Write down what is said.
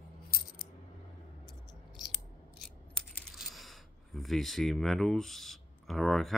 VC Medals, Heroic.